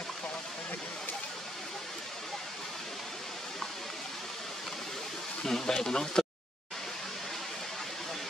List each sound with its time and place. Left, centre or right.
5.4 s speech: centre